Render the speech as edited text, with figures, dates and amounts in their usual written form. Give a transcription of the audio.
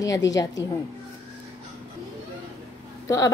दी जाती हों। तो अब।